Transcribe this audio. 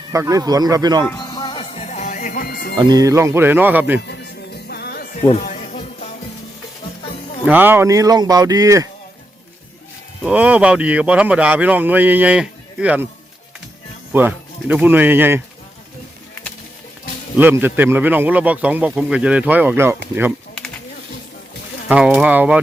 พักในสวนครับพี่น้อง อันนี้ร่องผู้ใดเนาะครับนี่ ปุ่น เอาอันนี้ร่องเบาดี โอ้เบาดีกับบ่ธรรมดาพี่น้องหน่วยใหญ่ๆคือกัน ปุ่นเดี๋ยวผู้หน่วยใหญ่ๆเริ่มจะเต็มแล้วพี่น้องคนละบล็อกสองบล็อกผมก็จะได้ถอยออกแล้วนี่ครับ เอาเบา